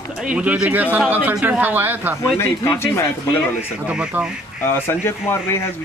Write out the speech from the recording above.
वो जो irrigation consultant था वो आया था? नहीं, कांची में आया था, बगल वाले सर। तो बताओ। Sanjay Kumar Ray has.